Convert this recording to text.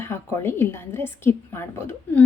ಹಾಕ್ಕೊಳ್ಳಿ, ಇಲ್ಲಾಂದರೆ ಸ್ಕಿಪ್ ಮಾಡ್ಬೋದು.